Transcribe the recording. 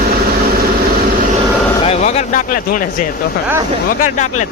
ભાઈ વગર ડાકલે ધૂણે છે તો, વગર ડાકલે.